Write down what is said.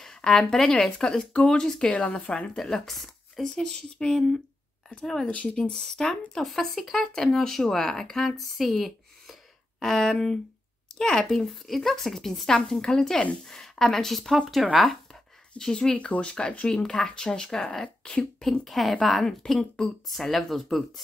But anyway, it's got this gorgeous girl on the front that looks as if she's been, I don't know whether she's been stamped or fussy cut. I'm not sure. I can't see. Yeah, it looks like it's been stamped and coloured in. And she's popped her up. She's really cool. She's got a dream catcher. She's got a cute pink hairband, pink boots. I love those boots.